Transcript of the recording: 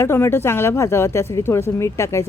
Tomato चांगला भाजावा त्यासाठी थोडंसं मीठ टाकायचं.